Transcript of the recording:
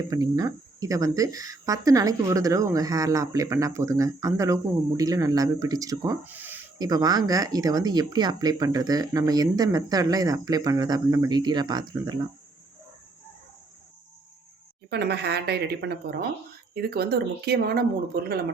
பண்ணிங்கன்னா இதை வந்து 10 நாளைக்கு ஒரு தடவை உங்கள் ஹேரில் அப்ளை பண்ணால் போதுங்க. அந்தளவுக்கு உங்கள் முடியல நல்லாவே பிடிச்சிருக்கும். இப்போ வாங்க, இதை வந்து எப்படி அப்ளை பண்ணுறது, நம்ம எந்த மெத்தடில் இதை அப்ளை பண்ணுறது அப்படின்னு நம்ம டீட்டெயிலாக பார்த்துட்டு வந்துடலாம். இப்போ நம்ம hair dye ready பண்ண போகிறோம். இதுக்கு வந்து ஒரு முக்கியமான 3 பொருள்களை மட்டும்.